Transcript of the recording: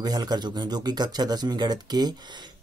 भी हल कर चुके हैं, जो कि कक्षा 10वीं गणित के।